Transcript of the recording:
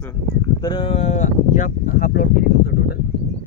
तर हा प्लॉट किती तुमचा टोटल?